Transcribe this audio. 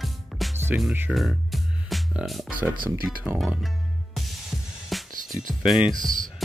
Signature. Let's add some detail on this dude's face.